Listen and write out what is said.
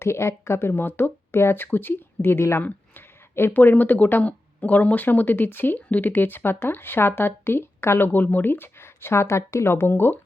1 কাপের মতো পেঁয়াজ কুচি দিয়ে দিলাম। এরপর এর মধ্যে গোটা গরম মশলার মধ্যে দিচ্ছি 2টি তেজপাতা, 7-8টি কালো গোলমরিচ, 7-8টি লবঙ্গ।